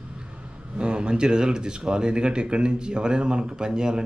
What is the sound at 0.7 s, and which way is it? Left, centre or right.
Speech, right.